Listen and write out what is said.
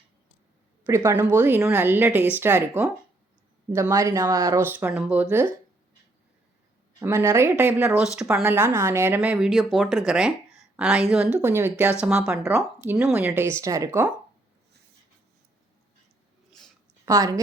இப்படி பண்ணும்போது இன்னும் நல்ல டேஸ்ட்டாக இருக்கும். இந்த மாதிரி நான் ரோஸ்ட் பண்ணும்போது நம்ம நிறைய டைப்பில் ரோஸ்ட் பண்ணலாம். நான் நேரமே வீடியோ போட்டிருக்கிறேன். ஆனால் இது வந்து கொஞ்சம் வித்தியாசமாக பண்ணுறோம், இன்னும் கொஞ்சம் டேஸ்ட்டாக இருக்கும். பாருங்கள்.